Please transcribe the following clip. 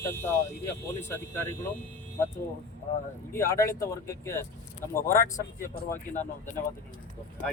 ಅಂತ ಹಿರಿಯ ಪೊಲೀಸ್ ಅಧಿಕಾರಿಗಳು ಮತ್ತು ಇಡೀ ಆಡಳಿತ ವರ್ಗಕ್ಕೆ ನಮ್ಮ ಹೋರಾಟ ಸಮಿತಿಯ ಪರವಾಗಿ ನಾನು ಧನ್ಯವಾದಗಳು.